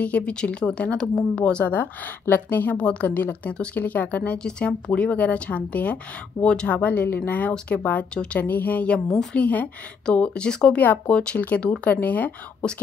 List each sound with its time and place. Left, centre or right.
0.0 s a woman's voice: centre
6.8 s a woman's voice: left
8.4 s a woman's voice: left